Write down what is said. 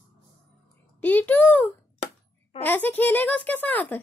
टीटू ऐसे खेलेगा उसके साथ।